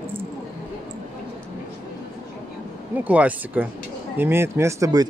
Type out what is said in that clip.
Ну, классика. Имеет место быть.